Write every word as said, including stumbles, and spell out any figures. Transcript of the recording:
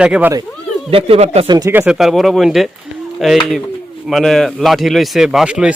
একেবারে দেখতে পারতাছেন, ঠিক আছে, তার বড় বোনটে এই মানে লাঠি লইছে, বাঁশ লইছে।